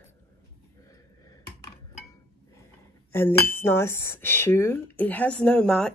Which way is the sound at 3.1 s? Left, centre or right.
Centre.